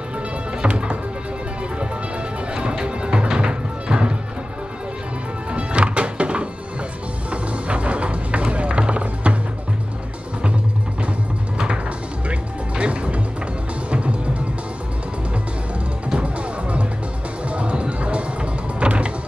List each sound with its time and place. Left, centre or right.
0.7 s music: right
2.5 s music: right
5.5 s music: right
11.5 s music: right
12.3 s music: right
16.2 s music: right